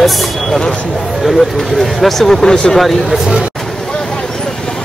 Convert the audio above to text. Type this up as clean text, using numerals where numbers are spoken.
Merci. De notre gré. Merci beaucoup, M. Barry. Merci.